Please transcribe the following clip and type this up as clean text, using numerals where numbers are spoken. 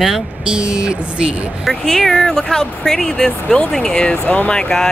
Easy. We're here. Look how pretty this building is. Oh my God.